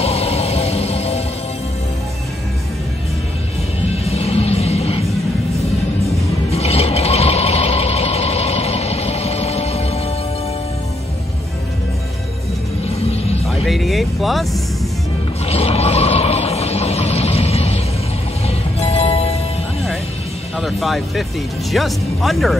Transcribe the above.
588 plus. All right. Another 550 just under it.